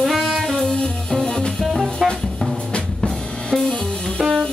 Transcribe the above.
(no speech)